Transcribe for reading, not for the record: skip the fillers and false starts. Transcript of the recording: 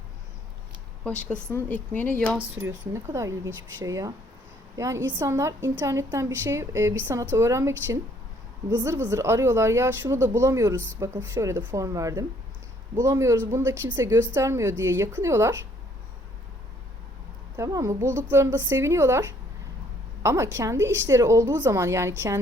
Başkasının ekmeğine yağ sürüyorsun. Ne kadar ilginç bir şey ya. Yani insanlar internetten bir şey, bir sanatı öğrenmek için vızır vızır arıyorlar. Ya şunu da bulamıyoruz. Bakın şöyle de form verdim. Bulamıyoruz, bunu da kimse göstermiyor diye yakınıyorlar. Tamam mı? Bulduklarında seviniyorlar. Ama kendi işleri olduğu zaman, yani kendi